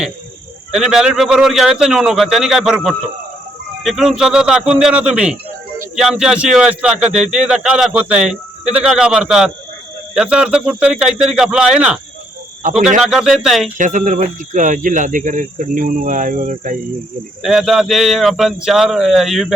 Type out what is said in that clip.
त्यांनी बॅलेट पेपरवर घ्यावेत ना निवडणुका, त्यांनी काय फरक पडतो? तिकडून स्वतः दाखवून द्या ना तुम्ही की आमची अशी व्यवस्था ताकद आहे. ते का दाखवत नाही? ते तर का घाबरतात? याचा अर्थ कुठतरी काहीतरी गफला आहे ना, तो काय नाकारता येत नाही. ह्या संदर्भात जिल्हाधिकाऱ्याकडे निवडणूक आयोगाकडे काही हे गेले का? ते आता ते आपण चार.